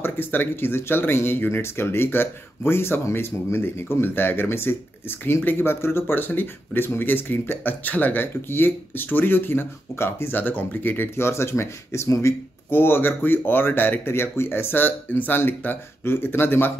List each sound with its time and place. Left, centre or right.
0.0 s speech: left